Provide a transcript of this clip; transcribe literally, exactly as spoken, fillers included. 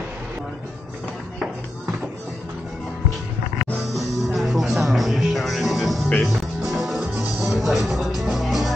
Cool sound. Have you shown in this space?